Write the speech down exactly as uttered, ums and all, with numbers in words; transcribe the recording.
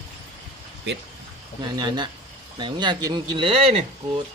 เป็ด เนี่ยเนี่ยเนี่ยไหนมึงอยากกินกินเลยเนี่ยกู